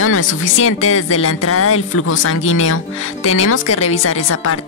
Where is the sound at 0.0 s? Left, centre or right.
Left.